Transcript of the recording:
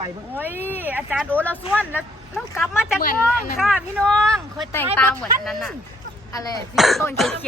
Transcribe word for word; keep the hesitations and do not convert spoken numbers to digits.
โอ้ยอาจารย์โอละส่วนแล้วเรากลับมาจากห้องค่ะพี่น้องเคย แต่งตามเหมือนอันนั้นอะ อะไรที่ต้นเขี